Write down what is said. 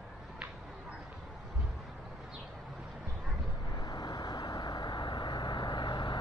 (no speech)